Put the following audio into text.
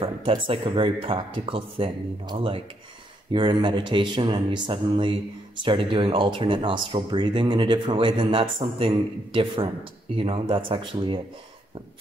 That's like a very practical thing, you know, like you're in meditation and you suddenly started doing alternate nostril breathing in a different way, then that's something different, you know, that's actually a